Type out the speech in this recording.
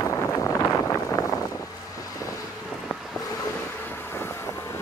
(no speech)